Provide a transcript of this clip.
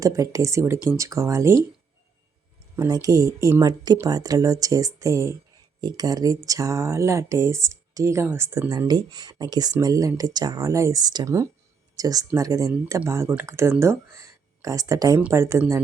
పెట్టేసి ఉడికించుకోవాలి. మనకి ఈ మట్టి పాత్రలో చేస్తే ఈ కర్రీ చాలా టేస్టీగా వస్తుందండి. నాకు ఈ స్మెల్ అంటే చాలా ఇష్టము. చూస్తున్నారు కదా ఎంత బాగా ఉడుకుతుందో. కాస్త టైం పడుతుందండి.